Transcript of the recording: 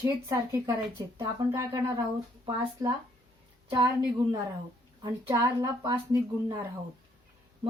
छेद सारखे करायचे, तर आपण काय करणार आहोत? 5ला 4ने गुणणार आहोत आणि 4ला 5ने गुणणार आहोत. मग.